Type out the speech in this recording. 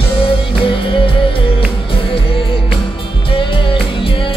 (no speech)